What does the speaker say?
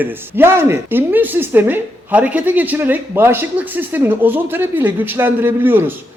Yani immün sistemi harekete geçirerek bağışıklık sistemini ozon terapiyle güçlendirebiliyoruz.